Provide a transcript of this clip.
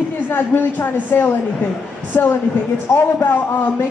Is not really trying to sell anything. It's all about making.